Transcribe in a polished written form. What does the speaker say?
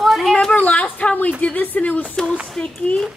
Remember last time we did this and it was so sticky?